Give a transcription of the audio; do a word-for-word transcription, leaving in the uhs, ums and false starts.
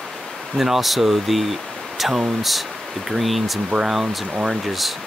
And then also the tones, the greens and browns and oranges.